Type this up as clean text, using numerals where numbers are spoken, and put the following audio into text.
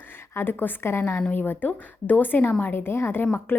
ಅದಕ್ಕೋಸ್ಕರ ನಾನು ಇವತ್ತು ದೋಸೆನ ಮಾಡಿದ್ದೆ. ಆದರೆ ಮಕ್ಕಳು.